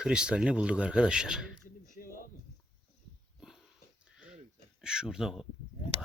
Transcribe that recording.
Kristalini bulduk arkadaşlar. Şurada var.